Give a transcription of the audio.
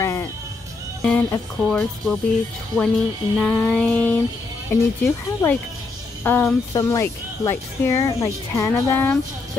And of course will be 29. And you do have like some like lights here, like 10 of them.